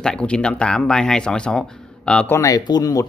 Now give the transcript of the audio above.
Tại 0988 32 66. Con này full.